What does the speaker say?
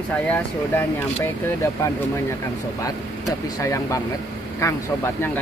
Saya sudah nyampe ke depan rumahnya Kang Sobat, tapi sayang banget Kang Sobatnya nggak.